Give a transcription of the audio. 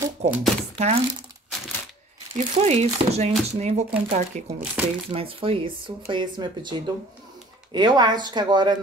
Combos, tá? E foi isso, gente. Nem vou contar aqui com vocês, mas foi isso. Foi esse meu pedido. Eu acho que agora